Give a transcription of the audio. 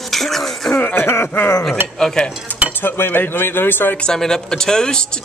All right. Okay. Wait, wait. Let me start because I made up a toast.